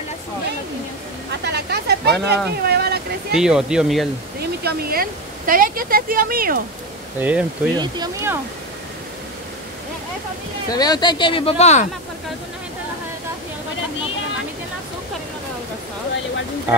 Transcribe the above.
Hasta la casa de Pepe que iba a llevar la creciente. Tío Miguel. Sí, mi tío Miguel. ¿Sabía que usted es tío mío? Sí, es tuyo. Sí, tío mío. ¿Se ve usted que es mi papá? Porque alguna gente las adelgaza y algunas no, pero a mí tiene azúcar y no le adelgazado.